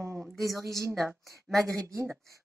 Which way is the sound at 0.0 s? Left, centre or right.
Right.